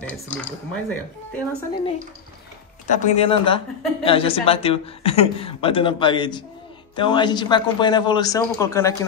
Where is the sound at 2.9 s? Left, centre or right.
Left.